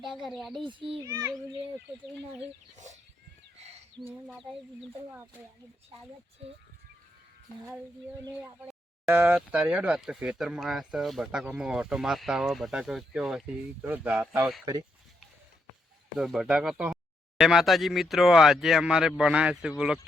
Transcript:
બટાકા રેડી છે, ભૂંગળે ભૂંગળે કોતરી નાખી ને. માતાજી મિત્રો, આપણે હાર્દિક સ્વાગત છે નવા વિડીયોને આપણે. તારી હેડ વાત તો ખેતરમાં આયા છે, બટાકામાં ઓટો મારતા હોય, બટાકો કેવો હશે થોડો જાતા હોત ખરી તો બટાકા તો. જય માતાજી મિત્રો, આજે અમારે બનાવે છે બોલો.